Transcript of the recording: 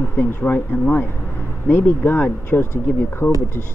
Things right in life. Maybe God chose to give you COVID to